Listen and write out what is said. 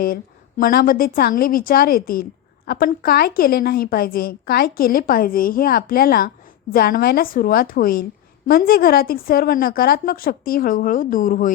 मनामध्ये चांगले विचार येतील. आपण काय केले नाही पाहिजे, काय केले पाहिजे हे आपल्याला जाणवायला सुरुवात होईल. म्हणजे घरातील सर्व नकारात्मक शक्ती हळूहळू दूर होईल.